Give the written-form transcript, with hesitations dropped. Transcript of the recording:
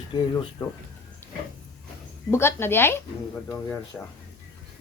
Kilos to. Bugat na di ay? Yung katong yarsa.